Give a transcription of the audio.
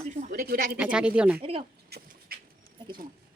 ওটা কি, ওটা আগে? আচ্ছা, আগে দিও না। এদিকে।